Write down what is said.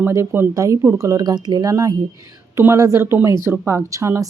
कोणताही food colour घातलेला नाही. तुम्हाला जर तो म्हैसूर पाक छान असा.